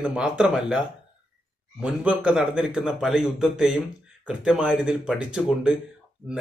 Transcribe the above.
മാത്രമല്ല, മുൻപൊക്കെ നടന്നിരിക്കുന്ന പല യുദ്ധത്തെയും കൃത്യമായ രീതിയിൽ പഠിച്ചുകൊണ്ട്.